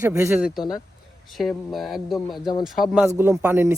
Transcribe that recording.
সে ভেসে যেত না, সে একদম যেমন সব মাছগুলো পানির নিচে।